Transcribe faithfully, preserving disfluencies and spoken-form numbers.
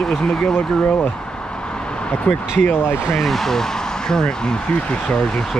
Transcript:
It was Magilla Gorilla. A quick T L I training for current and future sergeants.